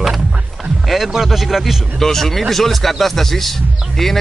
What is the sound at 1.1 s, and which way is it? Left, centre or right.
Speech, centre.